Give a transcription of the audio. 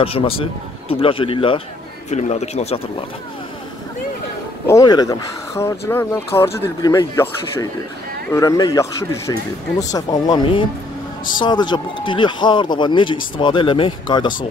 Tərcüməsi, dublyaj eləyirlər filmlərdə, kinoteatrlarda. Ona görə deyirəm, xaricilərlə xarici dil bilmək yaxşı şeydir. Öyrənmək yaxşı bir şeydir. Bunu səhv anlamayın. Sadəcə bu dili harda və necə istifadə eləmək qaydası.